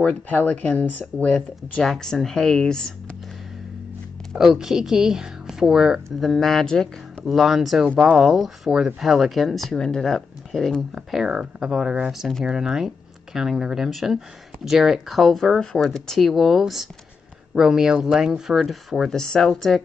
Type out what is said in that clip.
For the Pelicans with Jaxson Hayes. Okeke for the Magic. Lonzo Ball for the Pelicans, who ended up hitting a pair of autographs in here tonight, counting the redemption. Jarrett Culver for the T-Wolves. Romeo Langford for the Celtics.